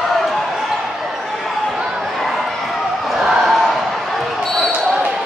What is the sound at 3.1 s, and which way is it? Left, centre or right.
Basketball bounce, centre.